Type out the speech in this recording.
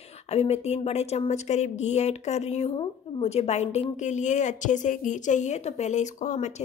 अभी मैं 3 बड़े चम्मच करीब घी ऐड कर रही हूँ। मुझे बाइंडिंग के लिए अच्छे से घी चाहिए, तो पहले इसको हम अच्छे